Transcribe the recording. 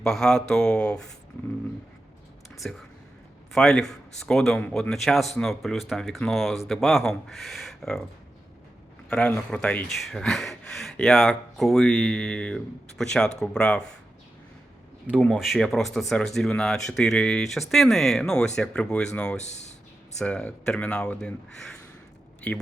Багато цих файлів з кодом одночасно, плюс там вікно з дебагом. Реально крута річ. Я коли спочатку брав, думав, що я просто це розділю на чотири частини, ну ось як приблизно ось це термінал 1. І